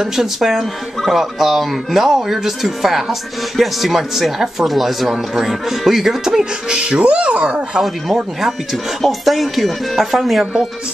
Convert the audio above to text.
Attention span? No, you're just too fast. Yes, you might say I have fertilizer on the brain. Will you give it to me? Sure! I would be more than happy to. Oh, thank you! I finally have both.